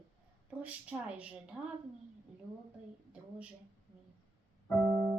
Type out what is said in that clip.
Прощай же, давній, любий друже мій.